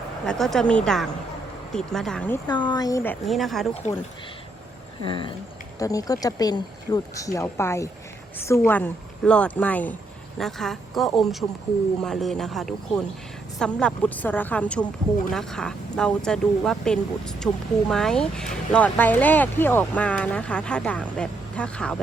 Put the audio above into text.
แล้วก็จะมีด่างติดมาด่างนิดหน่อยแบบนี้นะคะทุกคน ตัวนี้ก็จะเป็นหลุดเขียวไป ส่วนหลอดใหม่นะคะ ก็อมชมพูมาเลยนะคะทุกคนสำหรับบุษราคำชมพูนะคะ เราจะดูว่าเป็นบุตรชมพูไหมหลอดใบแรกที่ออกมานะคะ ถ้าด่างแบบถ้าขาว